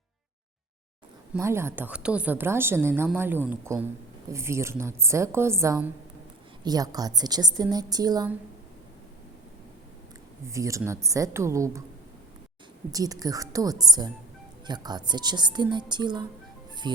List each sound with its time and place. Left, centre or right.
1.3 s a woman's voice: centre
10.4 s a woman's voice: centre
12.9 s a woman's voice: centre